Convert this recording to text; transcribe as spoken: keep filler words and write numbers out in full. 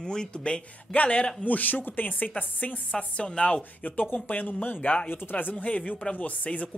Muito bem. Galera, Mushoku Tensei tá sensacional. Eu tô acompanhando o mangá, eu tô trazendo um review pra vocês. Eu